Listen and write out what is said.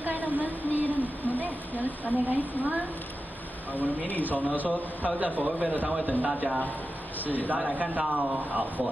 階のブースにいるので、よろしくお願いします。啊，我们的迷你虫呢说他会在 Forever 的摊位等大家，是，大家来看他哦。好。